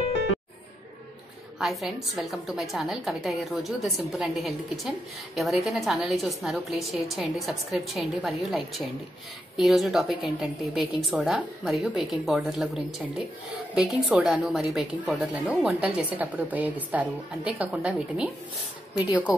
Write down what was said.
Hi friends, welcome to my channel Kavitha Yerroju the simple and healthy kitchen. ఎవరైతే నా ఛానల్ని చూస్తున్నారో please share చేయండి, సబ్స్క్రైబ్ చేయండి మరియు లైక్ చేయండి. ఈరోజు టాపిక్ ఏంటంటే బేకింగ్ సోడా మరియు బేకింగ్ పౌడర్ల గురించి అండి. బేకింగ్ సోడాను మరియు బేకింగ్ పౌడర్లను వంటలు చేసేటప్పుడు ఉపయోగిస్తారు. అంతేకాకుండా వీటి యొక్క